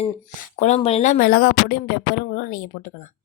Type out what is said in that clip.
குழம்புலாம் மிளகா பொடியும் பெப்பரும் கூட நீங்கள் போட்டுக்கலாம்.